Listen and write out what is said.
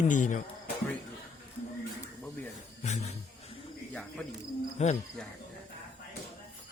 ดีเนาะ เฮ้ย บ่เบื่อ อยากพอดี เฮ้ย อยาก